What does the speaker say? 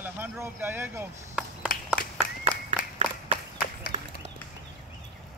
Alejandro Gallegos.